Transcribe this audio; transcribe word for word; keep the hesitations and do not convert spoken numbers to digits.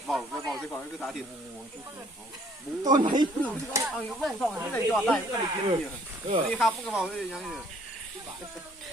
บอกไปบอกสิก่อนก็คือสาธิต ตัวไหน เอาอย่างลงสองไม่ได้ยอดได้ไม่ได้กินอยู่นี่ครับมันก็บอกอย่างนี้